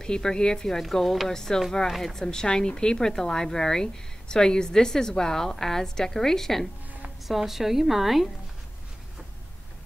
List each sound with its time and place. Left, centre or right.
0.0 s speech: centre
0.9 s a woman's voice: centre
1.3 s speech: centre
1.9 s a woman's voice: centre
2.1 s speech: centre
7.2 s a woman's voice: centre